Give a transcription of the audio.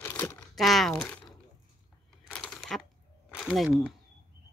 19/1